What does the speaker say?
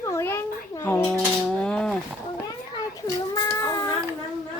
ของเล่น อ๋อ ของเล่นใครถือมา นั่งนั่งนั่ง